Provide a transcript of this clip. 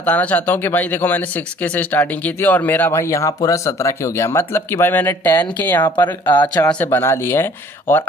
बताना चाहता हूँ कि भाई देखो मैंने 6K से स्टार्टिंग की थी और मेरा भाई यहाँ पूरा 17K हो गया, मतलब कि भाई मैंने 10K यहाँ पर अच्छा खासे बना लिए हैं। और